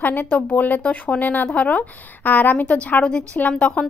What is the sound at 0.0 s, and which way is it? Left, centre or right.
A woman's voice, left.